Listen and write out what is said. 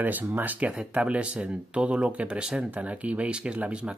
Más que aceptables en todo lo que presentan. Aquí veis que es la misma.